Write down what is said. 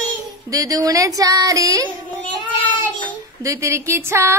2 ଦୁଗୁଣେ 4, 2 ତିରିକି 6।